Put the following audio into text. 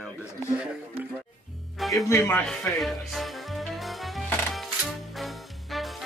Own business. Give me my faders.